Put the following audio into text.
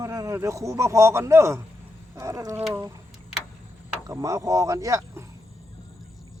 เดี๋ยวครูมาผ่อกั๋นเน่อ ก็มาผ่อกั๋นเอี้ย